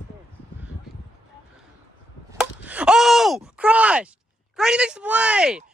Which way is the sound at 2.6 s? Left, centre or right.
Centre.